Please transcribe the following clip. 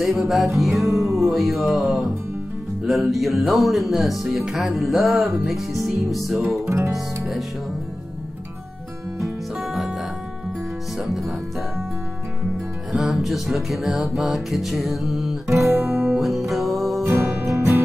About you or your loneliness or your kind of love, it makes you seem so special. Something like that, something like that. And I'm just looking out my kitchen window.